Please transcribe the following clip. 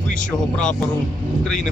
Вищого прапору України.